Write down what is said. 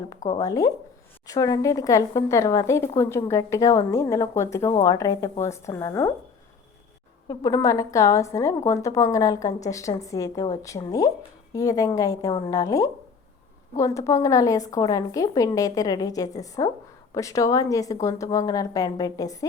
కలుపుకోవాలి. చూడండి, ఇది కలిపిన తర్వాత ఇది కొంచెం గట్టిగా ఉంది. ఇందులో కొద్దిగా వాటర్ అయితే పోస్తున్నాను. ఇప్పుడు మనకు కావాల్సిన గుంత పొంగనాల కన్సిస్టెన్సీ అయితే వచ్చింది. ఈ విధంగా అయితే ఉండాలి. గుంత పొంగనాలు వేసుకోవడానికి పిండి అయితే రెడీ చేసేస్తాం. ఇప్పుడు స్టవ్ ఆన్ చేసి గుంత పొంగనాలు ప్యాన్ పెట్టేసి.